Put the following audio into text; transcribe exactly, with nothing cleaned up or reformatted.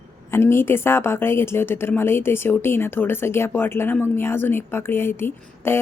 आणि मी इथे सहा पाकळ्या घेतल्या होत्या, तर मला इथे शेवटी ना थोडंसं गॅप वाटला ना, मग मी अजून एक पाकळी आहे ती तयार.